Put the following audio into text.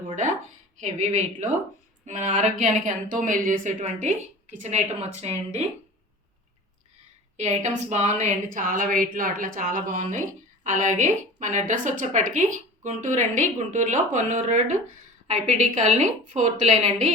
కూడా హెవీ వెయిట్లో మన ఆరోగ్యానికి ఎంతో మేలు చేసేటువంటి కిచెన్ ఐటమ్ వచ్చినాయండి. ఈ ఐటమ్స్ బాగున్నాయండి, చాలా వెయిట్లో అట్లా చాలా బాగున్నాయి. అలాగే మన అడ్రస్ వచ్చేప్పటికి గుంటూరు అండి. గుంటూరులో Ponnuru road, IPD colony 4th line అండి.